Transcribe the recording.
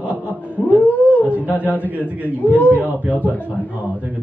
请大家这个影片不要转传哈，这个。